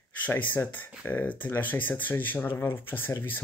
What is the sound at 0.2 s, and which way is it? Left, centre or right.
Speech, left.